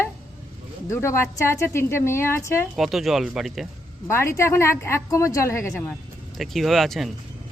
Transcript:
দুটো বাচ্চা আছে, তিনটে মেয়ে আছে। কত জল বাড়িতে? বাড়িতে এখন এক কোমর জল হয়ে গেছে আমার। তা কিভাবে আছেন?